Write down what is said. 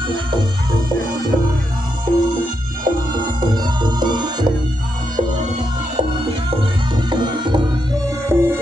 (no speech)